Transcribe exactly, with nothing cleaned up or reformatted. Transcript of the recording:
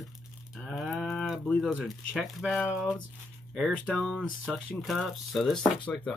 I believe those are check valves, air stones, suction cups. So this looks like the